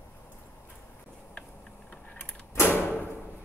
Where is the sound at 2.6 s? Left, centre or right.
Left.